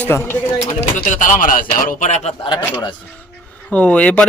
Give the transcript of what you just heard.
মানে ভিতর থেকে তালা মারা আছে, আর ওপারে আরেকটা দোর আছে। ও, এপারে।